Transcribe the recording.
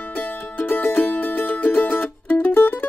(no speech)